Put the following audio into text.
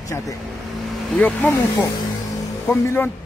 Tiɲɛ tɛ. U ye kuma mun fɔ ko miliyɔn.